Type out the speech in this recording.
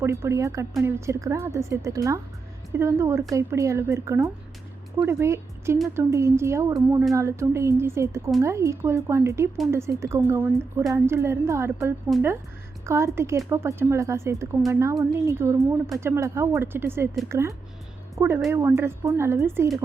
பொடி பொடியாக கட் பண்ணி வச்சுருக்கிறேன், அதை சேர்த்துக்கலாம். இது வந்து ஒரு கைப்பிடி அளவு இருக்கணும். கூடவே சின்ன துண்டு இஞ்சியாக ஒரு 3-4 துண்டு இஞ்சி சேர்த்துக்கோங்க. ஈக்குவல் குவான்டிட்டி பூண்டு சேர்த்துக்கோங்க. ஒரு 5லேருந்து 6 பல் பூண்டு. காரத்துக்கேற்ப பச்சை மிளகாய் சேர்த்துக்கோங்க. நான் வந்து இன்றைக்கி ஒரு 3 பச்சை மிளகாய் உடச்சிட்டு சேர்த்துருக்குறேன். கூடவே 1.5 ஸ்பூன் அளவு சீரகம்.